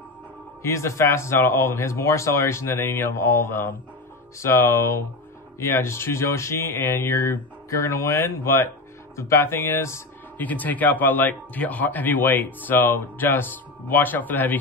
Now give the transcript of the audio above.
He's the fastest out of all of them. He has more acceleration than any of all of them. So, yeah, just choose Yoshi and you're gonna win. But the bad thing is, he can take out by like heavy weight. So just watch out for the heavy.